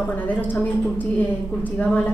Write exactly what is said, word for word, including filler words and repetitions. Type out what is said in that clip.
Los ganaderos también culti- eh, cultivaban las